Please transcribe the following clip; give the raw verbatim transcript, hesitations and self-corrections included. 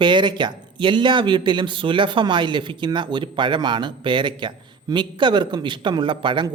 പേരയ്ക്ക എല്ലാ വീട്ടിലും സുലഭമായി ലഭിക്കുന്ന ഒരു പഴമാണ് പേരയ്ക്ക. മിക്കവർക്കും ഇഷ്ടമുള്ള പഴം.